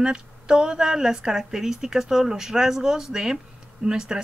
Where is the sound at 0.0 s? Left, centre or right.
Centre.